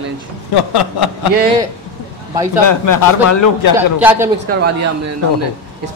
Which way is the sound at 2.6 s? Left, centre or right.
Left.